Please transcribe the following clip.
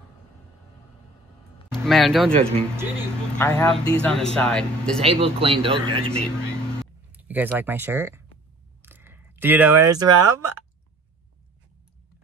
Man, don't judge me. I have these on the side. The table's clean, don't judge me. You guys like my shirt? Do you know where it's from?